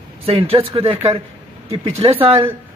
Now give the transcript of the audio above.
से इंटरेस्ट को देखकर कि पिछले साल।